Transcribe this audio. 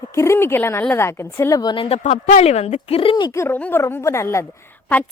கிருமிக்கெல்லாம் நல்லதாக்குன்னு சொல்ல போனால் இந்த பப்பாளி வந்து கிருமிக்கு ரொம்ப ரொம்ப நல்லது.